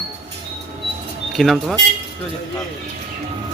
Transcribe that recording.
কি নাম তোমার? সুরজিৎ।